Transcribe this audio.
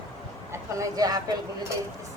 এখন এই যে আপেলগুলি দিয়ে দিতেছি।